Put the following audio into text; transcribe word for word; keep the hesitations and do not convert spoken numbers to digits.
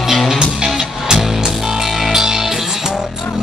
It's hard to.